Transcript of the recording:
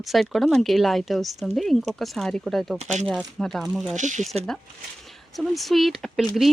Side కూడా మనకి ఇలా అయితే వస్తుంది. ఇంకొక సారీ కూడా అయితే ఓపెన్ చేస్తున్నారు రాము గారు, చూసేద్దాం. సో మన sweet Apple green.